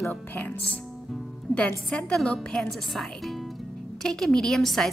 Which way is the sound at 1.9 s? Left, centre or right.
Centre.